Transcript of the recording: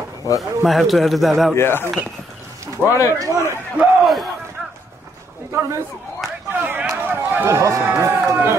What? Might have to edit that out. Yeah. Run it! Run it! Go! You gonna miss it. Good hustle, man.